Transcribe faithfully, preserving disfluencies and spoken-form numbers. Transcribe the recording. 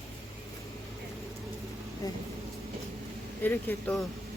네. 이렇게 또.